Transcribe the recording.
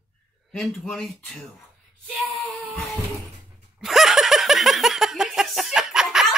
And 22. Yay! You just shook the house.